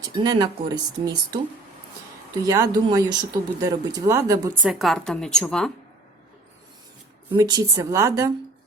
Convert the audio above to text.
Не на користь місту. То я думаю, що то буде робити влада, бо це карта мечова. Мечі — це влада.